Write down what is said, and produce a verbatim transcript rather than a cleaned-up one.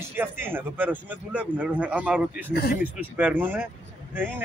Αυτοί είναι εδώ πέρα, σήμερα δουλεύουν. Άμα ρωτήσουμε τι μισθούς παίρνουνε, είναι.